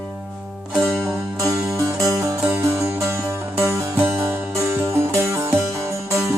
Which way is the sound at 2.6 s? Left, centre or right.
Right.